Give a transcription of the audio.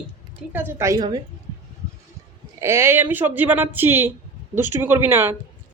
ঠিক আছে, তাই হবে। এই আমি সবজি বানাচ্ছি, দুষ্টুমি করবি না।